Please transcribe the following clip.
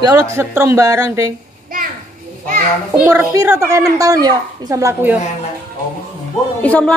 Ya Allah, disetrum barang, Ding. Umur piro to kayak 6 tahun ya iso mlaku ya. Iso mlaku.